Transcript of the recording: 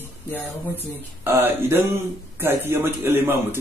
Yaya hukuncin yake? Idan kaki ya makale ma mutum.